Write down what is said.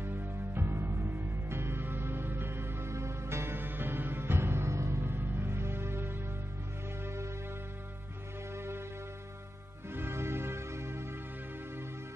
(no speech)